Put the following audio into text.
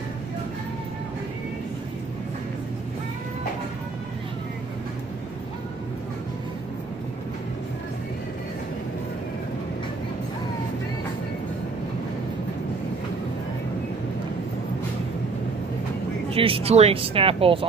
Juice, drink, Snapples.